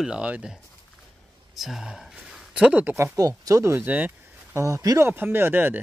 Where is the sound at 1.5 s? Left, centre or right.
Centre.